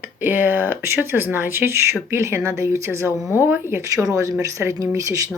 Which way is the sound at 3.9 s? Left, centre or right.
Right.